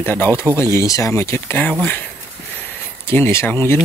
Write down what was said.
Người ta đổ thuốc cái gì sao mà chết cá quá. Chuyến này sao không dính.